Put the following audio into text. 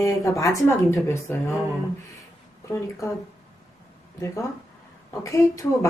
마지막 인터뷰였어요. 그러니까 내가 K2.